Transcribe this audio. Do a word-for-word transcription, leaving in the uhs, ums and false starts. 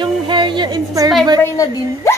Yung hair niya inspired by Inspired by Nadine.